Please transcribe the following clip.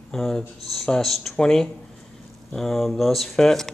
Slash 20. Those fit.